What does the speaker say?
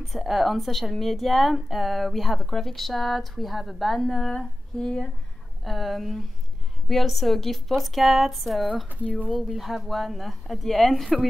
On social media, we have a graphic chart, we have a banner here. We also give postcards, so you all will have one at the end.